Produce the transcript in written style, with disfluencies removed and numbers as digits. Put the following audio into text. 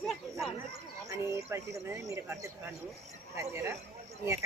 अनि परिचित मेरो घर चाहिँ धरान हो, बाजेर यहाँ।